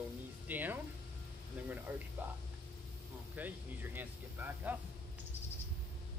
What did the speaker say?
Knees down, and then we're gonna arch back. Okay, you can use your hands to get back up.